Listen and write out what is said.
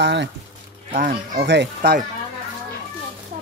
បាន OK ទៅ។